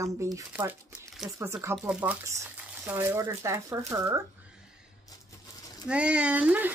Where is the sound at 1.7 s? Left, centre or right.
Right.